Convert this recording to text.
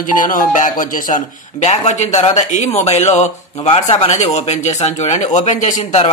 నుంచి నేను బ్యాక్ వచ్చేసాను. బ్యాక్ వచ్చిన తర్వాత ఈ మొబైల్లో వాట్సాప్ అనేది ఓపెన్ చేశాను చూడండి. ఓపెన్ చేసిన తర్వాత.